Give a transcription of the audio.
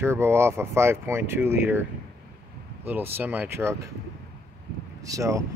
Turbo off a 5.2 liter little semi truck. So.